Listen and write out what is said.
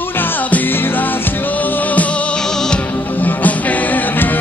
Una vibración. Aunque